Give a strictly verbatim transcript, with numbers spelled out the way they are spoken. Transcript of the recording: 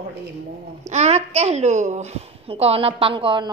Limo. Akeh lho. Kono pang kono.